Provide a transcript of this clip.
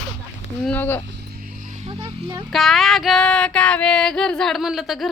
नग. काय अगं कावे, घर झाड म्हणलं तर घर.